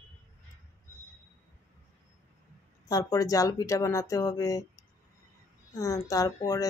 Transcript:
তারপরে জাল পিঠা বানাতে হবে, তারপরে।